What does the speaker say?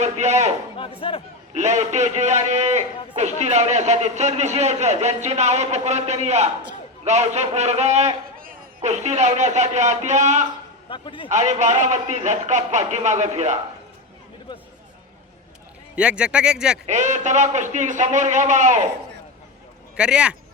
वरती आहो. लवटेची आणि कुस्ती लावण्यासाठी चढ दिशी यायचं. ज्यांची नावं पकडून त्यांनी या. गावचं पोरग आहे, कुस्ती लावण्यासाठी आत या आणि बारामती झटका पाठीमागं फिरा. एक जग टाक, एक जग. ए चला, कुस्ती समोर घ्या बाळाओ. करूया.